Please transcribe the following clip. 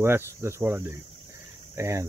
That's what I do. And